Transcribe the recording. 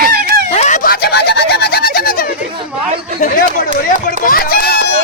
ஒரே போடு, ஒரே போடு.